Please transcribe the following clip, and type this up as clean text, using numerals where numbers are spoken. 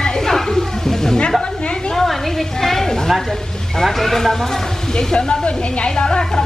ណាប៉ុណ្ណានេះអានេះវាឆៅ អាណាចេញអាណាចេញទៅណាមក និយាយច្រើនដល់ដូចញ៉ៃញ៉ៃដល់ហើយ។